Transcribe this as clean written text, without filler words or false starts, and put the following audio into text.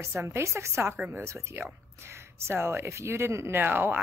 Some basic soccer moves with you. So if you didn't know,